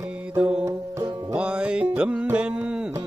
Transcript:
Though white the men.